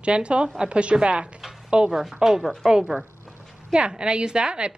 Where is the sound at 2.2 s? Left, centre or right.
Centre.